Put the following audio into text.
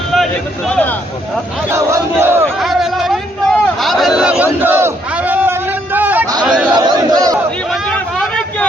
ನಾವೆಲ್ಲ ಒಂದು, ನಾವೆಲ್ಲ ಒಂದು, ನಾವೆಲ್ಲ ಒಂದು. ಶ್ರೀ ಮಂಜುನಾಥ ಸ್ವಾಮಿಗೆ.